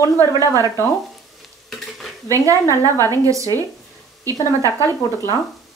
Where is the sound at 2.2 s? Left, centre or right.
Right.